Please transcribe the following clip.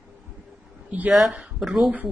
या रो।